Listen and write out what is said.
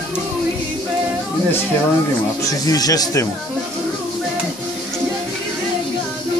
Είναι σχεδόν έτοιμα. Ψηθήσεστε μου.